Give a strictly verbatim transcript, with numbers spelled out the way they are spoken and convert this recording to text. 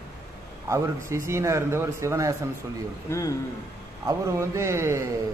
அவருக்கு சிசினா இருந்தவர் சிவநேசன் சொல்லி ஒருத்தர். ம், ம். அவர் வந்து.